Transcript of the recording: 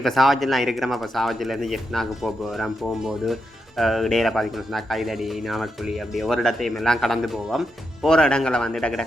இப்போ சாவச்செல்லாம் இருக்கிறோமா. இப்போ சாவச்சிலேருந்து ஜெஃப்னாக்கு போகிறோம். போகும்போது இடையில பார்த்தீங்கன்னு சொன்னால் கைதடி, நாவற்குழி அப்படி ஒவ்வொரு இடத்தையும் எல்லாம் கடந்து போவோம். போகிற இடங்களை வந்து டக்கு.